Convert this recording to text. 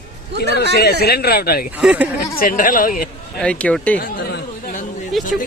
Cylinder ಆಗ್ಬಿಟ್ಟಾಳ central ಹೋಗಿ. I cutie.